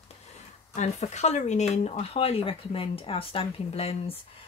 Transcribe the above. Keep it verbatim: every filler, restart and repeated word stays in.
And for colouring in, I highly recommend our Stampin' Blends.